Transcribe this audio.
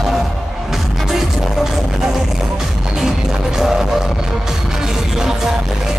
I treat you like a real lady. I keep you undercover. I give you all the time, baby.